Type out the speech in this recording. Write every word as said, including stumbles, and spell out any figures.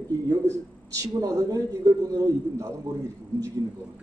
여기서 치고 나서면 이걸 보느라 이걸 나도 모르게 이렇게 움직이는 거.